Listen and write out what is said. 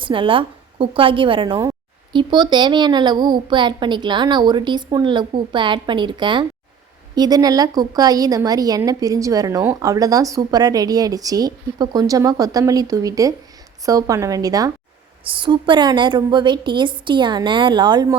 நல்லா குக்காகி வரணும். இப்போது தேவையான அளவு உப்பு ஆட் பண்ணிக்கலாம். நான் 1 டீஸ்பூன் அளவுக்கு உப்பு ஆட் பண்ணியிருக்கேன். இது நல்லா குக்காகி இந்த மாதிரி எண்ணெய் பிரிஞ்சு வரணும். அவ்வளோதான், சூப்பராக ரெடி ஆகிடுச்சு. இப்போ கொஞ்சமாக கொத்தமல்லி தூவிட்டு சர்வ் பண்ண வேண்டியதான். சூப்பரான ரொம்பவே டேஸ்டியான லால்.